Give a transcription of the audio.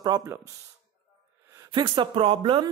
Problems. Fix the problem.